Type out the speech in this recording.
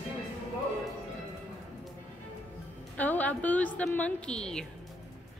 Oh, Abu's the monkey.